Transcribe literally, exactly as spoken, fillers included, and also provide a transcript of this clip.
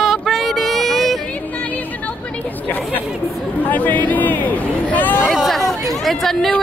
Brady! He's not even opening his legs. Hi, Brady. It's a, it's a new